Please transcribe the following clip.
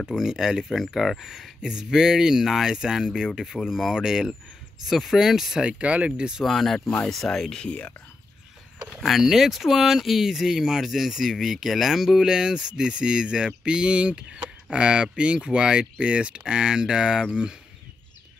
Cartoony elephant car is very nice and beautiful model. So friends, I collect this one at my side here. And next one is emergency vehicle ambulance. This is a pink white paste and.